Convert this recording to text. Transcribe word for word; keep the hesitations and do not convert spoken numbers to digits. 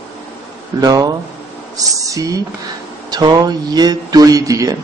لا، سی تا یه دوی دیگه.